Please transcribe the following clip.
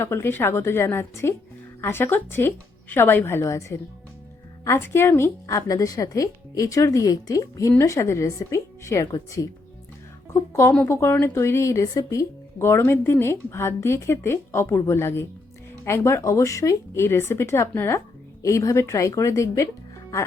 সকলকে স্বাগত জানাচ্ছি। আশা করছি সবাই ভালো আছেন। আজকে আমি আপনাদের সাথে এঁচোড় দিয়ে একটি ভিন্ন স্বাদের রেসিপি শেয়ার করছি। খুব কম উপকরণে তৈরি এই রেসিপি গরমের দিনে ভাত দিয়ে খেতে অপূর্ব লাগে। একবার অবশ্যই এই রেসিপিটা আপনারা এইভাবে ট্রাই করে দেখবেন। আর